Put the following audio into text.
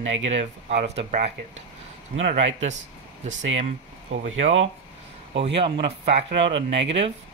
Negative out of the bracket. So I'm going to write this the same over here. Over here, I'm going to factor out a negative.